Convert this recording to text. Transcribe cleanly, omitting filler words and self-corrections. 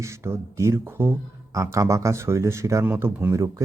দীর্ঘ আঁকাবাঁকা শৈলশিরার মতো ভূমিরূপকে।